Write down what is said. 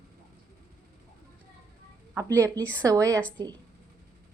आपली आपली सवय असते.